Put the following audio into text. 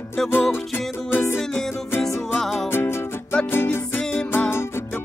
Eu vou curtindo esse lindo visual. Daqui de cima eu